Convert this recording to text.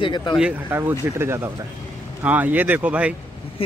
ये हटा, वो जिटर ज़्यादा हो रहा है। हाँ ये देखो भाई।